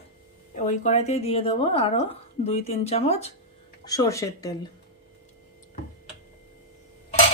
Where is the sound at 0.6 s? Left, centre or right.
Left.